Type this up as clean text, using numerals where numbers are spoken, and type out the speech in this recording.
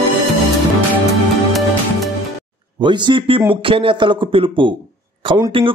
YCP ముఖ్య నేతలకు పిలుపు. కౌంటింగ్.